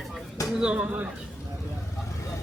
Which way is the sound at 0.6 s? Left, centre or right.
Centre.